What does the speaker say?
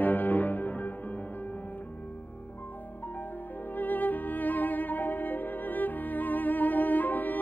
(no speech)